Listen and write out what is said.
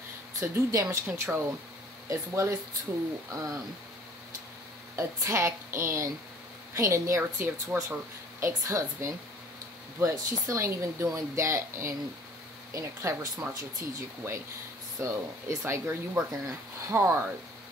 to do damage control, as well as to attack and paint a narrative towards her ex-husband. But she still ain't even doing that in a clever, smart, strategic way. So it's like, girl, you working hard.